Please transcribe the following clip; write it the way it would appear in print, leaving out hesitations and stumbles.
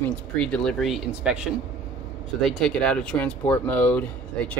Means pre-delivery inspection. So they take it out of transport mode, they check.